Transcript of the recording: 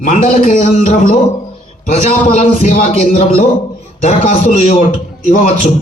మండల కేంద్రంలో ప్రజాపాలన సేవా కేంద్రంలో దరఖాస్తులు ఇవ్వవచ్చు.